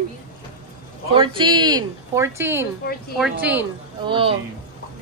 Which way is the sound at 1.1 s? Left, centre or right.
Centre.